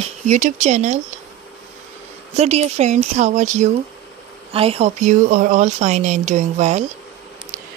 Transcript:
YouTube channel. So dear friends, how are you? I hope you are all fine and doing well.